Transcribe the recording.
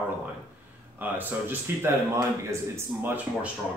line. So just keep that in mind because it's much more stronger.